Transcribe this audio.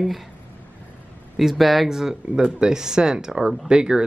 These bags that they sent are bigger